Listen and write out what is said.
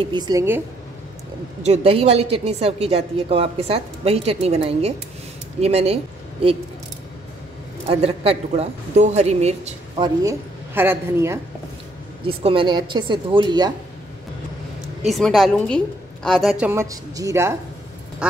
Piece लेंगे। जो दही वाली चटनी सर्व की जाती है कबाब के साथ, वही चटनी बनाएंगे। ये मैंने एक अदरक का टुकड़ा, 2 हरी मिर्च और ये हरा धनिया जिसको मैंने अच्छे से धो लिया। इसमें डालूंगी आधा चम्मच जीरा।